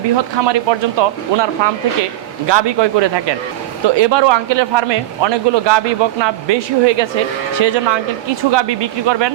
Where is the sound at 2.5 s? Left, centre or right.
Right.